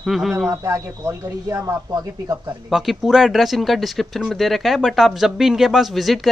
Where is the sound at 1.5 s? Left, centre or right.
Right.